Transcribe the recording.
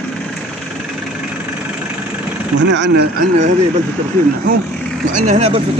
وهنا عندنا هذه بلف التبخير نحوه، وعندنا هنا بلف.